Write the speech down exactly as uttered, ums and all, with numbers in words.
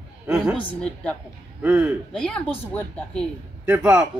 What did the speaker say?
Embuzi neddako. Eh. Naye embuzi bweddako eyo Tevaako.